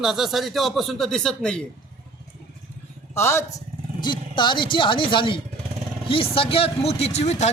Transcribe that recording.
2000 साली तेव्हापासून तर दिसत नाही आहे. आज जी तारेची हानी झाली ही सगळ्यात मोठी जीवितहानी.